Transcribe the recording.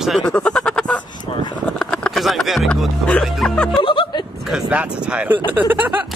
Because I'm very good at what I do. Because that's a title.